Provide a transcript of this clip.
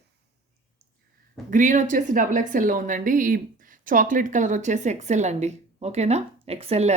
Green వచ్చేసి XXLలో ఉందండి. ఈ చాక్లెట్ కలర్ వచ్చేసి XL అండి. ఓకేనా? XL.